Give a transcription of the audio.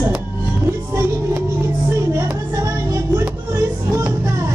Представители медицины, образования, культуры и спорта.